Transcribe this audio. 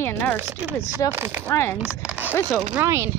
Another stupid stuff with friends with Orion.